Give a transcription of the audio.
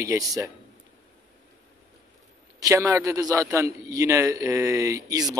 Geçse. Kemer'de de zaten yine.